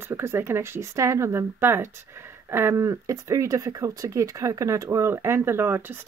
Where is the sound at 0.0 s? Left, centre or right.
Right.